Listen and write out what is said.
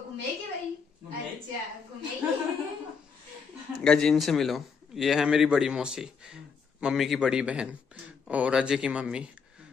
घूमेगी भाई। अच्छा घूमेगी। गाइस इनसे मिलो, ये है मेरी बड़ी मौसी, मम्मी की बड़ी बहन और अजय की मम्मी।